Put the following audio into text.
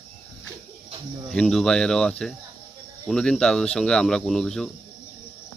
হিন্দু ভাইয়েরাও আছে। কোনোদিন তাদের সঙ্গে আমরা কোনো কিছু।